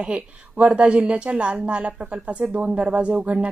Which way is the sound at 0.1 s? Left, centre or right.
Right.